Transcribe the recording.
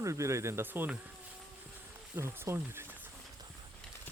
소원을 빌어야 된다. 소원을. 소원 빌어야 돼. 소원.